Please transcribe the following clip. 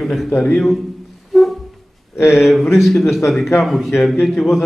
Νεκταρίου βρίσκεται στα δικά μου χέρια και εγώ θα